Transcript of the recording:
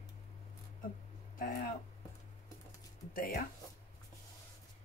About there.